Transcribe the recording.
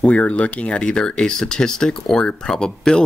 We are looking at either a statistic or a probability.